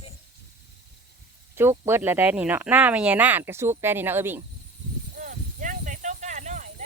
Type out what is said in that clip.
จุกเบิดแล้วได้นี่เนาะหน้าไม่ใหญ่หน้าก็สุกได้นี่เนาะเออบิง ยังแต่โตกาน้อย.